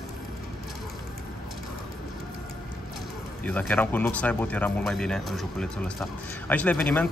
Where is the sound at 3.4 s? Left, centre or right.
Centre.